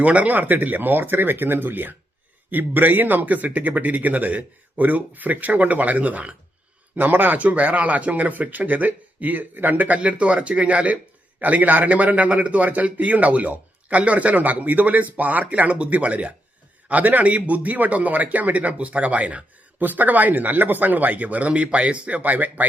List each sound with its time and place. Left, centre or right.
0.0 s a man's voice: right
19.8 s a man's voice: right